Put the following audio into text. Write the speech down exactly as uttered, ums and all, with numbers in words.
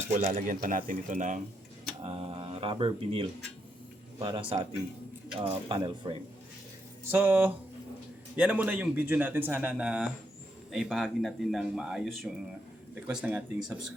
Po, lalagyan pa natin ito ng uh, rubber vinyl para sa ating uh, panel frame. So, yan na muna yung video natin. Sana na naibahagi natin ng maayos yung request ng ating subscriber.